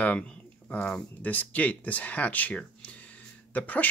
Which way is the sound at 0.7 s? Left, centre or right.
Centre.